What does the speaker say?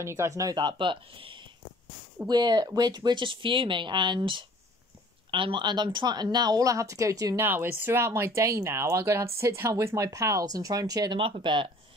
And you guys know that, but we're just fuming, and I'm trying, and now all I have to go do now is throughout my day now I'm going to have to sit down with my pals and try and cheer them up a bit.